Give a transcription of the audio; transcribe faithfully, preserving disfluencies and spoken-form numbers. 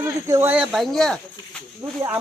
যদি কেউ আয়া ভাঙ্গা যদি।